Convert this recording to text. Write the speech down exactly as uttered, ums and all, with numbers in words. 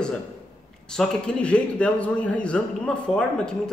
Só que aquele jeito delas vão enraizando de uma forma que muitas